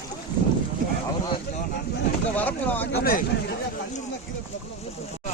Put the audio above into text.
இந்த வரப்பு.